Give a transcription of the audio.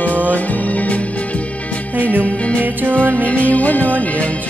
น ให้หนุ่มพเนจรไม่มีหัวนอนอย่าง